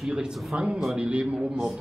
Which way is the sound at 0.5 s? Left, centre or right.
Right.